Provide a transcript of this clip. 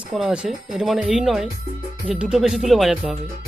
করা আছে, এর মানে এই নয় যে দুটো বেশি তুলে বাজাতে হবে।